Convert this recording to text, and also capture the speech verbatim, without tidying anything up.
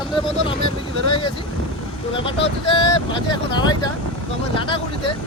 মতন আমি আর মিকি বের হয়ে গেছি। তো ব্যাপারটা হচ্ছে যে বাজে এখন আড়াইটা, তো আমরা লাটাগুড়িতে।